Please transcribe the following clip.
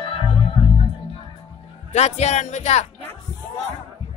Caciaran pecah.